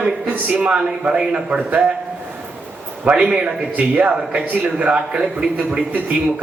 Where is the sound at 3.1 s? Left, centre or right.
Centre.